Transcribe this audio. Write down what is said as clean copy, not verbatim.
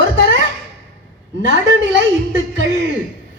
ஒருத்தர் நடுநிலை இந்துக்கள்.